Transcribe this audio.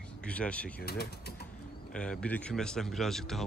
Güzel şekilde. Bir de kümesten birazcık daha